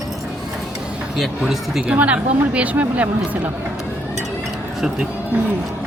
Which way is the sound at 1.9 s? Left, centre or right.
Right.